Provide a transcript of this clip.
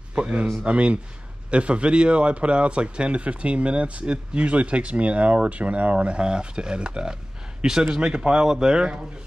Putting, I mean, if a video I put out, it's like 10 to 15 minutes, it usually takes me an hour to an hour and a half to edit that. You said just make a pile up there? Yeah, we'll just